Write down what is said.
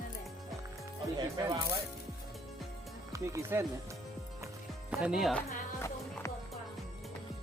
เอาแผงไปวางไว้ มีกี่เส้นเนี่ย แค่นี้เหรอ หาเอาตรงที่กองฟาง